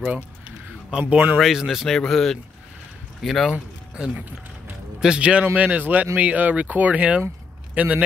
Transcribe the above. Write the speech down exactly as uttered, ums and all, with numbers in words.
Bro. I'm born and raised in this neighborhood, you know, and this gentleman is letting me uh, record him in the